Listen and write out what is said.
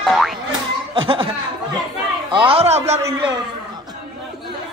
Ahora hablar inglés.